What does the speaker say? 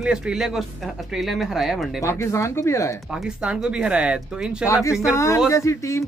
Australia को Australia में हराया वनडे में, पाकिस्तान को भी हराया, पाकिस्तान को भी हराया है। तो इंशाल्लाह पाकिस्तान जैसी टीम।